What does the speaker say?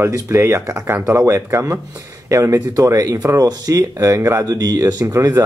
Il display accanto alla webcam. È un emettitore infrarossi in grado di sincronizzare.